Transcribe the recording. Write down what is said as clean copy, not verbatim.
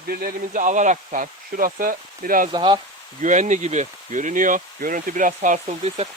Tedbirlerimizi alaraktan şurası biraz daha güvenli gibi görünüyor. Görüntü biraz sarsıldıysa.